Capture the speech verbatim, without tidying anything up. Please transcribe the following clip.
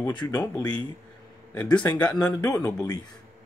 What you don't believe. And this ain't got nothing to do with no belief.